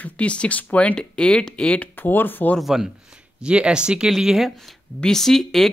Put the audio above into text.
56.88441 ये SC के लिए है। BCA।